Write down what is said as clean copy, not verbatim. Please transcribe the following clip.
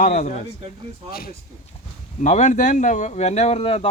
Or otherwise. Continuous harvest. Now and then, whenever the